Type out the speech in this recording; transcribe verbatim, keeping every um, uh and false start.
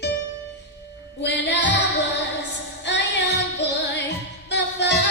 When I was a young boy, my father.